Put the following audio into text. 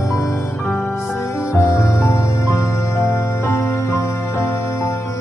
See me.